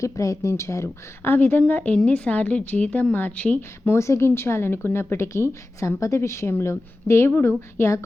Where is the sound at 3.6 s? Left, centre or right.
Left.